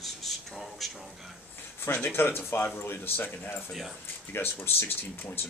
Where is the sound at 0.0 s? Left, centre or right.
Centre.